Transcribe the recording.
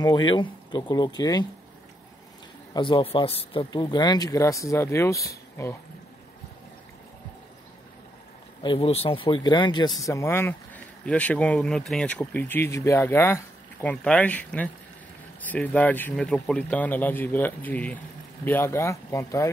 Morreu, que eu coloquei. As alfaces tá tudo grande, graças a Deus. Ó. A evolução foi grande essa semana. Já chegou o nutriente que eu pedi de BH, Contagem, né? Cidade metropolitana lá de BH, Contagem.